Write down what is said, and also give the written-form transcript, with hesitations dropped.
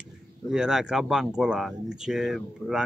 Era ca bancul ăla, zice, la